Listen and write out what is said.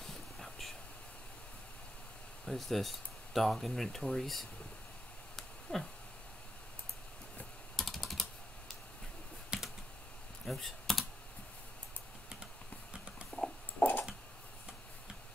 Ouch. What is this? Dog inventories? Huh. Oops.